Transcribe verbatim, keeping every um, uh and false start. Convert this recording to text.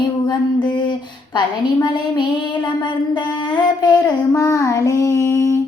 உகந்து பழனிமலை மேலமர்ந்த பெருமாளே.